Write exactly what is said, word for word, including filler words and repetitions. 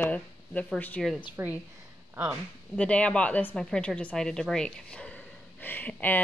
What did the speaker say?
The, the first year that's free. Um, the day I bought this, my printer decided to break. And